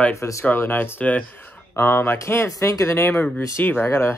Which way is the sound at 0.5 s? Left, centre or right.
Left.